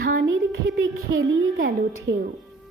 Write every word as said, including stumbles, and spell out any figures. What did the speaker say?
ধানের খেতে খেলিয়ে গেল ঢেউ।